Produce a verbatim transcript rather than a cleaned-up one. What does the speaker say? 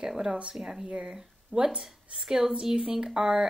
At what else we have here. What skills do you think are